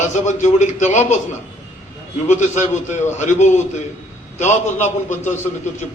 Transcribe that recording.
बाळासाहेबांचे वडील तेव्हापासून विभूते साहेब होते, हरिभाऊ होते, तेव्हापासून आपण पंचायत समितीचे.